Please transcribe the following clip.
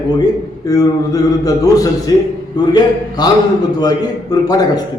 ಹೋಗಿ ಇವ್ರ ವಿರುದ್ಧ ದೂರು ಸಲ್ಲಿಸಿ ಇವ್ರಿಗೆ ಕಾನೂನುಬದ್ಧವಾಗಿ ಇವ್ರಿಗೆ ಪಾಠ ಕಲಿಸ್ತೀನಿ.